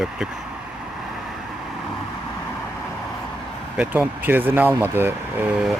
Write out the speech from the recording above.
Döktük. Beton prizini almadı.